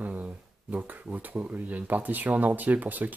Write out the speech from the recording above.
Donc il y a une partition en entier pour ceux qui